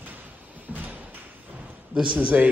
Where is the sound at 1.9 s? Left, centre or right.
Right.